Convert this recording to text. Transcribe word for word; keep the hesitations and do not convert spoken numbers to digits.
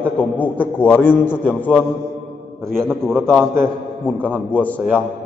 Te tawmbuk te khuarin chutiang chuan riahna tur atan te hmun kan han buatsaih a.